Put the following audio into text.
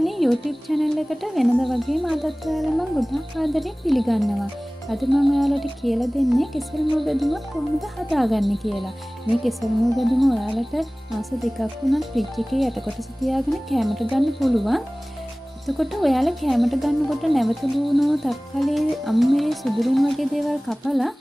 YouTube channel එකට වෙනද වගේම අදත් ඔයාලා මං ගොඩාක් ආදරෙන් පිළිගන්නවා. අද මං ඔයාලට කියලා දෙන්නේ කෙසෙල් මුව බැදුමක් කොහොමද හදාගන්නේ කියලා. මේ කෙසෙල් මුව බැදුම ඔයාලට මාස 2ක් වුණත් ෆ්‍රිජ් එකේ යට කොටස තියාගෙන කෑමට ගන්න පුළුවන්. එතකොට ඔයාලා කෑමට ගන්නකොට නැවත ලූණු, තක්කාලි, අමු මිරිස්, සුදු ලුණු වගේ දේවල් කපලා.